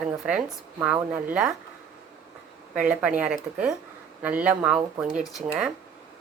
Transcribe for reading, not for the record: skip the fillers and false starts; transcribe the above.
பாருங்கள் ஃப்ரெண்ட்ஸ், மாவு நல்லா வெள்ளை பணியாரத்துக்கு நல்லா மாவு பொங்கிடுச்சுங்க.